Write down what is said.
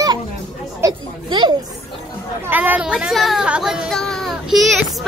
It's this. And then what's up? What's up? He is.